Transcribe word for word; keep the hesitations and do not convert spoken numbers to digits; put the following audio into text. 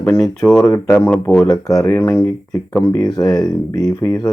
പിന്നെ ചോറ് കിട്ടാൻ നമ്മൾ പോകില്ല. കറി ആണെങ്കിൽ chicken piece, beef piece.